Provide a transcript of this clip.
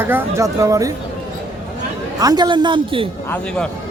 ঢাকা যাত্রাবাড়ি। আঙ্কেলের নাম কি? আজিবর।